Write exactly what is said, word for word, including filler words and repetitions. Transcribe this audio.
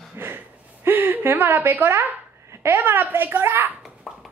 ¿Eh, mala pécora? ¿Eh, mala pécora?